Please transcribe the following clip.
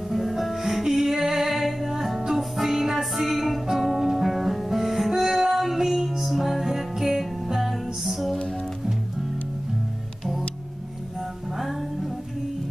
Y era tu fina cintura, la misma de aquel danzón. Ponme la mano aquí.